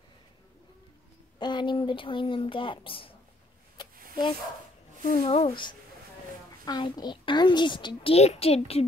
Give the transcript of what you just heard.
Right in between them gaps. Yeah, who knows? I'm just addicted to